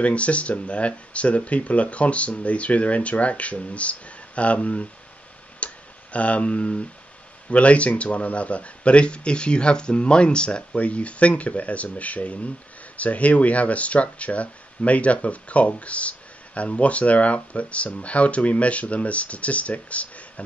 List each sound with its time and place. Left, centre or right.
0.0 s speech: left
5.6 s tick: left
6.1 s speech: left